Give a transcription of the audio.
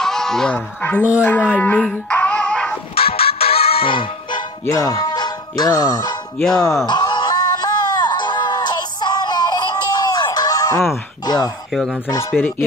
Yeah. Blood life, nigga. Yeah. Yeah. Yeah. Yeah. Here I'm finna spit it.